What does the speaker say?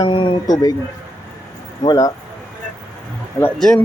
Ng tubig? Wala. Wala. Jen.